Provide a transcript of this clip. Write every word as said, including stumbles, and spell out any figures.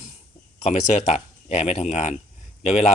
คอมเพรสเซอร์ตัดแอร์ไม่ทำงานเดี๋ยวเวลา